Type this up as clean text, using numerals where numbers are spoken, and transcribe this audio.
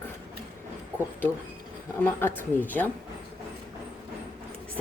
Koptu ama atmayacağım.